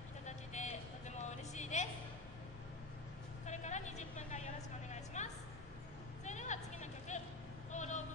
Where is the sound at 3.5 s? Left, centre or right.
Left.